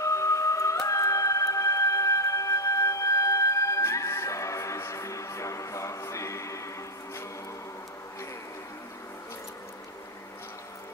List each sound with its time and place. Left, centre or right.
0.0 s emergency vehicle: left